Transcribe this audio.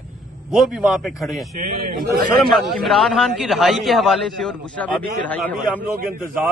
वो भी वहां पे खड़े हैं। उनको शर्म आनी। इमरान खान की रिहाई के हवाले से और बुशरा बीबी की रिहाई के हवाले। अभी हम लोग इंतजार।